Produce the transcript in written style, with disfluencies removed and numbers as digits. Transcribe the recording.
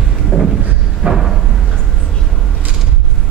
(no speech)